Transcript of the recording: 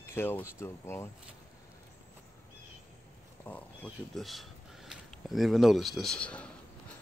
Kale is still growing. Oh, look at this. I didn't even notice this.